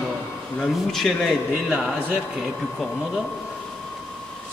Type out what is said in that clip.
La luce LED e il laser, che è più comodo.